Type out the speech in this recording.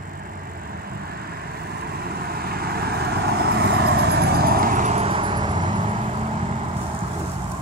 (no speech)